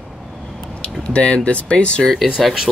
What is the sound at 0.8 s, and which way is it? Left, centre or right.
Speech, left.